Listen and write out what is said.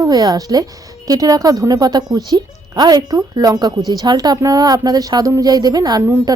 হয়ে আসলে কেটে রাখা ধনেপাতা কুচি আর একটু লঙ্কা কুচি, ঝালটা আপনারা আপনাদের স্বাদ অনুযায়ী দেবেন, আর নুনটা।